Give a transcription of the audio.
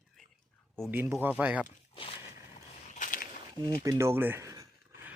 ปลูกดินภูเขาไฟครับ อู้เป็นดอกเลย